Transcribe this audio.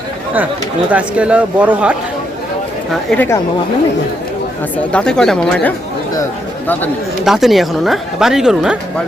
হ্যাঁ, মূলত আজকে হলো বড় হাট। হ্যাঁ, এটা কার মামা, আপনার নাকি? আচ্ছা, দাঁতে কয়টা মামা এটা? দাঁতে নেই এখনো না? বাড়ির গরু না?